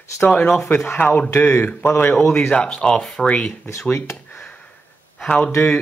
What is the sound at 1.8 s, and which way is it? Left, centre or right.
Speech, left.